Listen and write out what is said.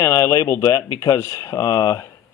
And I labeled that because